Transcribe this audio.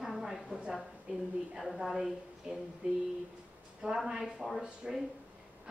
Camera I put up in the Elan Valley in the Glannau Forestry.